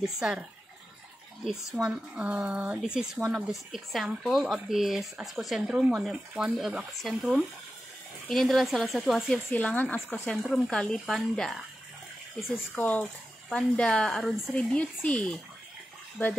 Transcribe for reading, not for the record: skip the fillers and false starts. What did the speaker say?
Besar. This is one of the example of this Ascocentrum, one of Ascocentrum. Ini adalah salah satu hasil silangan Ascocentrum kali panda. This is called Panda Arunsri Beauty. But